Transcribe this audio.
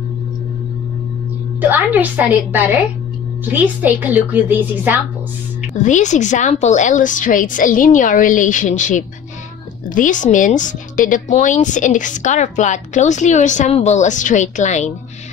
To understand it better, please take a look with these examples. This example illustrates a linear relationship. This means that the points in the scatterplot closely resemble a straight line.